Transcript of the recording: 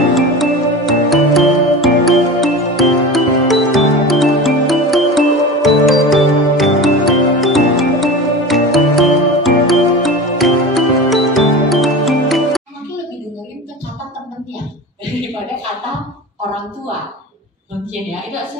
Anaknya lebih dengerin ke kata temennya daripada kata orang tua. Mungkin ya, itu.